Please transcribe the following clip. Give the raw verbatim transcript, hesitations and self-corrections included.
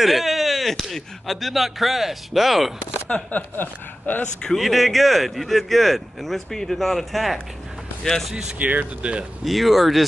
It. Hey, I did not crash. No. That's cool. You did good. You did good. And Miss B did not attack. Yeah, she's scared to death. You are just.